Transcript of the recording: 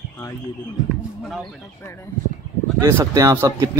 हाँ ये देखो, देख सकते हैं आप सब कितने।